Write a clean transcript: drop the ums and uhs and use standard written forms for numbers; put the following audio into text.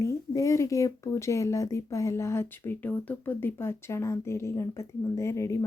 ದೇವರಿಗೆ ಪೂಜೆ ಎಲ್ಲ ದೀಪ ಎಲ್ಲ ಹಚ್ಚಿಬಿಟ್ಟು ತುಪ್ಪದ ದೀಪ ಹಚ್ಚೋಣ ಅಂತೇಳಿ ಗಣಪತಿ ಮುಂದೆ ರೆಡಿ.